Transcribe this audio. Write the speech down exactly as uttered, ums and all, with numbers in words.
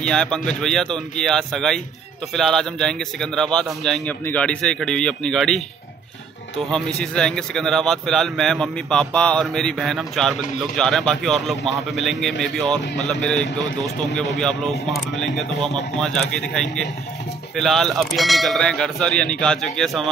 यहाँ है पंकज भैया, तो उनकी आज सगाई। तो फिलहाल आज हम जाएंगे सिकंदराबाद। हम जाएंगे अपनी गाड़ी से, खड़ी हुई अपनी गाड़ी, तो हम इसी से जाएंगे सिकंदराबाद। फिलहाल मैं, मम्मी, पापा और मेरी बहन, हम चार लोग जा रहे हैं। बाकी और लोग वहाँ पे मिलेंगे, मैं भी और मतलब मेरे एक दो दोस्त होंगे वो भी आप लोगों को वहाँ पे मिलेंगे, तो वो हम आपको वहाँ जाके दिखाएंगे। फिलहाल अभी हम निकल रहे हैं घर से और ये निकाल चुकी है सामान।